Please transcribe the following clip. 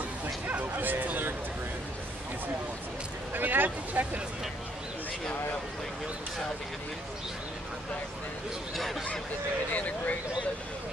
I mean, I have to check it. Integrate all that.